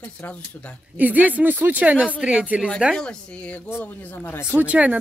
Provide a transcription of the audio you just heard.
Сразу сюда. И здесь мы случайно встретились, да? И голову не заморачивать. Случайно.